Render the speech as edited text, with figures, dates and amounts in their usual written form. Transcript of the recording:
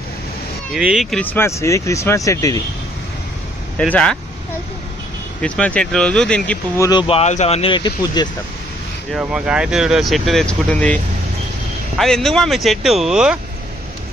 ఇది క్రిస్మస్ చెట్టు. ఇది తెలుసా? క్రిస్మస్ చెట్టు రోజు దీనికి పువ్వులు, బాల్స్ అవన్నీ పెట్టి పూజ చేస్తారు. అయ్యో, మా గాయత్రి చెట్టు తెచ్చుకుంటుంది. అది ఎందుకు మా మీ చెట్టు?